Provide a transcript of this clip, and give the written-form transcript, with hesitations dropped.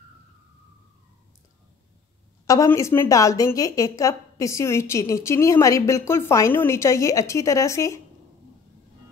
अब हम इसमें डाल देंगे 1 कप पिसी हुई चीनी। चीनी हमारी बिल्कुल फाइन होनी चाहिए अच्छी तरह से।